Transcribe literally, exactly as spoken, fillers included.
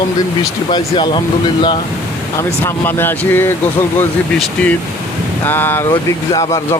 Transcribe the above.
দিন বৃষ্টি পাইছি আলহামদুলিল্লাহ। আমি সাম্মানে আসি গোসল করেছি বৃষ্টির, আর ওই দিক আবার।